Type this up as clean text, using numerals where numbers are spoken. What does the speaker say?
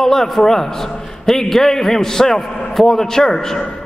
Up for us. He gave Himself for the church.